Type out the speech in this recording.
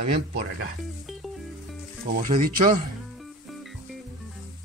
También por acá. Como os he dicho,